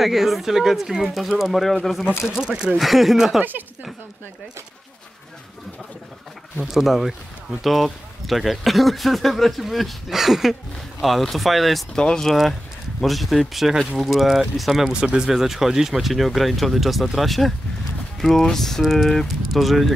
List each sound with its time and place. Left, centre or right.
0.0 s speech: centre
2.2 s speech: centre
2.8 s speech: centre
6.6 s speech: centre
11.9 s speech: centre
12.3 s speech: centre
14.9 s speech: centre
15.2 s speech: centre
18.9 s speech: centre